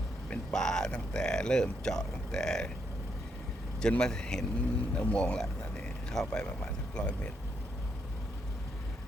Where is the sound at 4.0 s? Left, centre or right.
Centre.